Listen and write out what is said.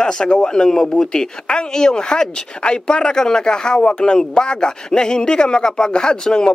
Sasagawa ng mabuti. Ang iyong Hajj ay para kang nakahawak ng baga na hindi ka makapag-Hajj ng